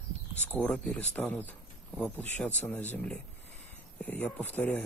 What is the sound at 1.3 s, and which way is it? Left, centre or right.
Speech, left.